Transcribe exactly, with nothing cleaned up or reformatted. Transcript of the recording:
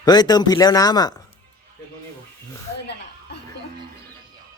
เฮ้ย เติมผิดแล้วน้ำอ่ะ เออนั่นน่ะ